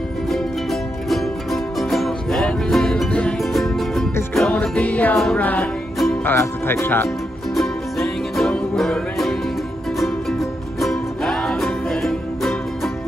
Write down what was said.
Every little thing It's gonna be alright. Oh, that's a tight shot. Singing, don't worry about a thing.